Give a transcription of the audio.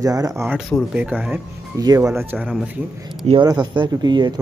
800 रुपये का है ये वाला चारा मशीन। ये वाला सस्ता है क्योंकि ये।